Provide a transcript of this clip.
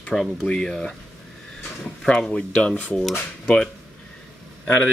Probably done for. But out of